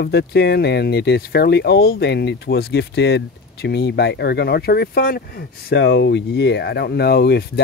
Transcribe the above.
Of the tin, and it is fairly old, and it was gifted to me by Airgun Archery Fun. So yeah, I don't know if